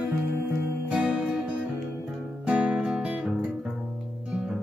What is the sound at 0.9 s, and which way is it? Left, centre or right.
Music, centre.